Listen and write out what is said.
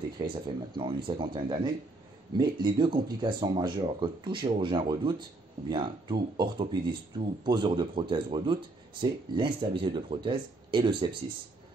Créée, ça fait maintenant une cinquantaine d'années. Mais les deux complications majeures que tout chirurgien redoute, ou bien tout orthopédiste, tout poseur de prothèse redoute, c'est l'instabilité de prothèse et le sepsis.